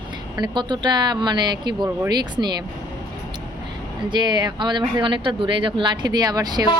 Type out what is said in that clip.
মানে কতটা মানে কি বলবো রিস্ক নিয়ে, যে আমাদের বাসা থেকে অনেকটা দূরে, যখন লাঠি দিয়ে আবার সে।